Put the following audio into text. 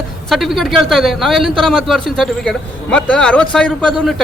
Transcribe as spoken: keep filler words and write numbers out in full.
Certificate ಕೇಳ್ತಾ ಇದೆ. ನಾವು ಎಲ್ಲಿಂದ ತರ ಹತ್ತು ವರ್ಷದ ಸರ್ಟಿಫಿಕೇಟ್? ಮತ್ತು ಅರವತ್ತು ಸಾವಿರ ರೂಪಾಯಿದು.